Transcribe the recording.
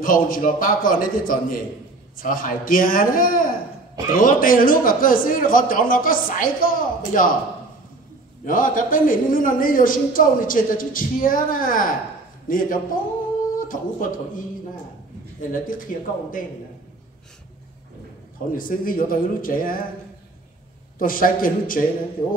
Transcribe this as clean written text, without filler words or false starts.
Phau tsis los pab koj, neb thiaj txom nyem. Txhob hais kiag na. Tuav tes hlub kom kawg xwb, qhov cov no koj xaiv koj puas yog? Cov teeb meem niaj hnub no neb yuav sib nrauj nws tsis yog cov tshiab tshiab na, nws yog cov puag thaum ub puag thaum ub na, es lawv twb qhia koj ua ntej na. Thaum niam xib hwb yuav tau ib lub tsev na, tuaj saib kiag lub tsev na,